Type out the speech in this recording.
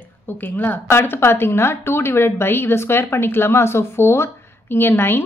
ஓகேங்களா? அடுத்து பார்த்தீங்கன்னா 2 டிவைடட் பை இதை ஸ்கொயர் பண்ணிக்கலாமா? ஸோ 4 இங்கே 9.